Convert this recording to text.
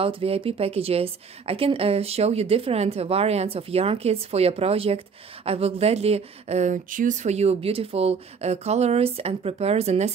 VIP packages. I can show you different variants of yarn kits for your project. I will gladly choose for you beautiful colors and prepare the necessary.